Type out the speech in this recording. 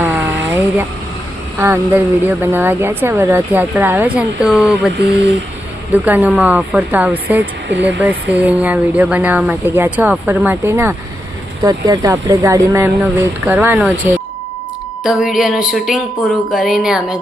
એ રહ્યા, આ અંદર વિડીયો બનાવવા ગયા છે. હવે રથયાત્રા આવે છે ને, તો બધી દુકાનોમાં ઓફર તો આવશે જ, એટલે બસ એ અહીંયા વિડીયો બનાવવા માટે ગયા છે ઓફર માટેના. તો અત્યારે તો આપણે ગાડીમાં એમનો વેઇટ કરવાનો છે. તો વિડીયોનું શૂટિંગ પૂરું કરીને અમે.